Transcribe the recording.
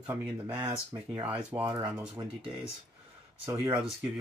Coming in the mask, making your eyes water on those windy days. So here I'll just give you